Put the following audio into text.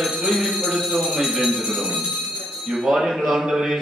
தூய்மைப்படுத்த உம்மை வேண்டுகிறோம். இவ்வாறு எங்கள் ஆண்டவர்.